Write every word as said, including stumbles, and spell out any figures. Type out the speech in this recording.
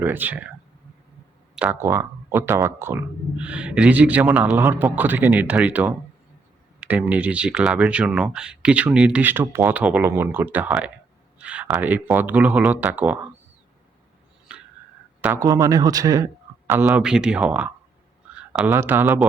রয়েছে। তাকওয়া ও তাওয়াক্কুল। রিজিক যেমন আল্লাহর পক্ষ থেকে নির্ধারিত, তেমনি রিজিক লাভের জন্য কিছু নির্দিষ্ট পথ অবলম্বন করতে হয়। আর এই পথগুলো হলো তাকওয়া। তাকওয়া মানে হচ্ছে আল্লাহ ভীতি হওয়া। আল্লাহ তাআলা।